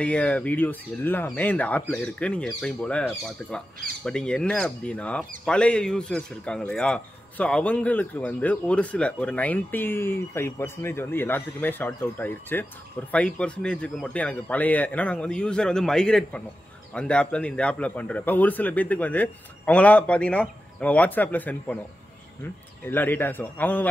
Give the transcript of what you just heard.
Videos எல்லாமே இந்த ஆப்பில் இருக்குது. நீங்கள் எப்பயும் போல் பார்த்துக்கலாம். பட் இங்கே என்ன அப்படின்னா, பழைய யூசர்ஸ் இருக்காங்க இல்லையா, ஸோ அவங்களுக்கு வந்து ஒரு சில ஒரு 95% வந்து எல்லாத்துக்குமே ஷார்ட் அவுட் ஆயிடுச்சு. ஒரு 5%க்கு மட்டும் எனக்கு பழைய, ஏன்னா நாங்கள் வந்து யூசர் வந்து மைக்ரேட் பண்ணோம் அந்த ஆப்லேருந்து இந்த ஆப்பில் பண்ணுறப்ப ஒரு சில பேர்த்துக்கு வந்து அவங்களாம் பார்த்தீங்கன்னா நம்ம வாட்ஸ்அப்பில் சென்ட் பண்ணோம் எல்லா டேட்டாஸும். அவங்க.